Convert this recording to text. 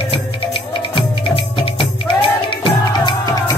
(no speech)